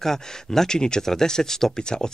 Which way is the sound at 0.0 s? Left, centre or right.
Centre.